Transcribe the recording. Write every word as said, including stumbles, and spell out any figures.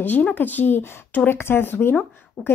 العجينة كتجي توريقتها زوينة.